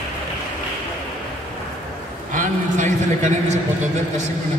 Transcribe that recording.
Αν θα ήθελε κανένας από το ΔΣ να